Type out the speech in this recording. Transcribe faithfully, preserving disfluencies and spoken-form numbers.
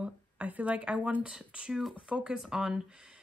I feel like I want to focus on